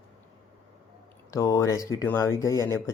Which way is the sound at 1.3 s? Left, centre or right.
Centre.